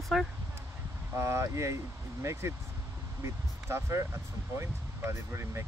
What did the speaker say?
Yeah, it makes it a bit tougher at some point, but it really makes